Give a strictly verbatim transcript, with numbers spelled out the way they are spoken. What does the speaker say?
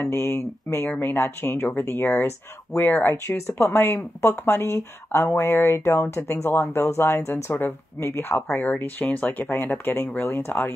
May or may not change over the years, where I choose to put my book money, um, where I don't, and things along those lines, and sort of maybe how priorities change. Like if I end up getting really into audio.